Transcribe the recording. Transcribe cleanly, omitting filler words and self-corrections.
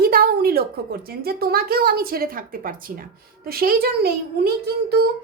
চাহিদাও উনি লক্ষ্য করছেন যে তোমাকেও আমি ছেড়ে থাকতে পারছি না। তো সেই জন্যেই উনি কিন্তু